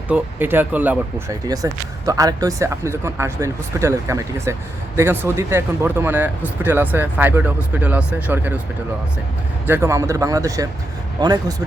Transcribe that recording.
তো এটা করলে আবার পোষায়, ঠিক আছে। তো আরেকটা হচ্ছে আপনি যখন আসবেন হসপিটালের কামে, ঠিক আছে, দেখেন সৌদিতে এখন বর্তমানে হসপিটাল আছে, প্রাইভেট হসপিটাল আছে, সরকারি হসপিটালও আছে। যেরকম আমাদের বাংলাদেশে অনেক হসপিটাল।